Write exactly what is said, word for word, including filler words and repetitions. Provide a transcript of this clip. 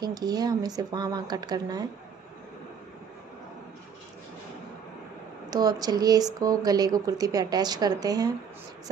की है, हमें सिर्फ वहाँ वहाँ कट करना है। तो अब चलिए इसको गले को कुर्ती पे अटैच करते हैं।